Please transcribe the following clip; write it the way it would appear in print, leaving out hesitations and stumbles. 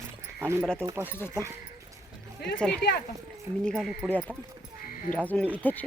आणि मला तर उपासच होता. तर चला, आम्ही निघालो पुढे आता, म्हणजे अजून इथंच.